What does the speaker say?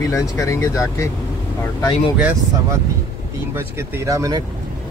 Lunch करेंगे जाके, और टाइम हो गया 3:15, 3:13।